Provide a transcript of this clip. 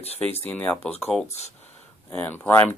Face the Indianapolis Colts and prime.